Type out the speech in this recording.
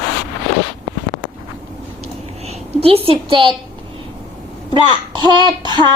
27 ประเทศไท